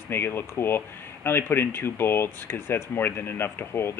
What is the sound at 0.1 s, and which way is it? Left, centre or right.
Speech, left.